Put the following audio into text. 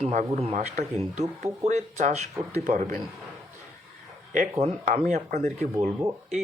মাগুর মাছটা কিন্তু পুকুরে চাষ করতে পারবেন। এখন আমি আপনাদেরকে বলবো এই।